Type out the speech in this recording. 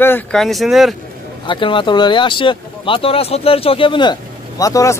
Konditsioner, akkumulyatorlar yaxshi. Motor расход lari aka buni? Motor.